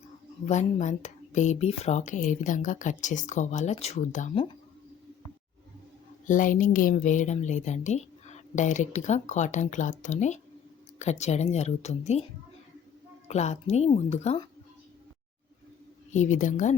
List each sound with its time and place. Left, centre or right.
0.4 s speech: left
6.2 s speech: left
13.2 s speech: left
16.1 s speech: left